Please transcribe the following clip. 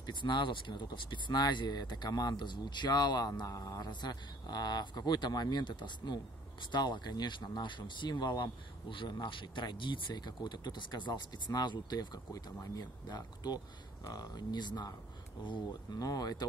Спецназовским, только в спецназе эта команда звучала, она в какой-то момент это, ну, стало, конечно, нашим символом, уже нашей традицией какой-то. Кто-то сказал спецназу Т в какой-то момент, да, кто, не знаю. Вот. Но это